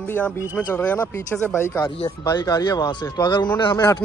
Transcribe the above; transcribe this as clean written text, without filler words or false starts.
हम भी यहाँ बीच में चल रहे हैं ना, पीछे से बाइक आ रही है, बाइक आ रही है वहां से, तो अगर उन्होंने हमें हटने